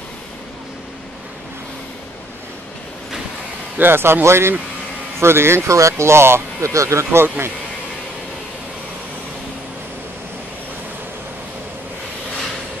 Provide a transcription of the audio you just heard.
Yes, I'm waiting for the incorrect law that they're going to quote me.